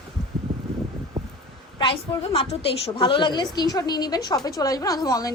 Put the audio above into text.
Price পড়বে মাত্র 2300। ভালো লাগলে স্ক্রিনশট নিয়ে নেবেন, শপে চলে আসবেন অথবা অনলাইন।